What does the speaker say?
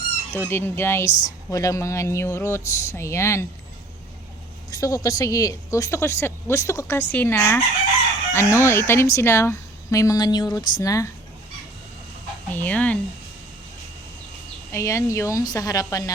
Ito din guys, walang mga new roots. Ayan. Gusto ko kasi na ano, itanim sila may mga new roots na. Ayan. Ayan yung sa harapan.